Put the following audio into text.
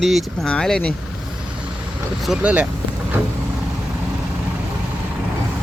ดีชิบหายเลยนี่ สุดๆ เลยแหละ